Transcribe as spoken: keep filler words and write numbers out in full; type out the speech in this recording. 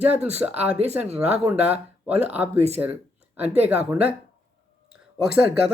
విద్యార్థులు ఆ దేశానికి రాకుండా వాళ్ళు ఆపివేశారు. అంతేకాకుండా ఒకసారి గత.